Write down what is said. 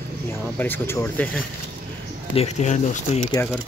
यहाँ पर इसको छोड़ते हैं, देखते हैं दोस्तों ये क्या करता।